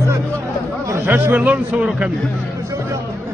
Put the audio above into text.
رجعوا شوية اللور نصوروا كاملين.